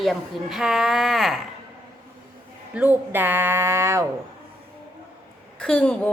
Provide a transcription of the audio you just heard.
ลี่ยมผืนผ้า รูปดาว ครึ่งว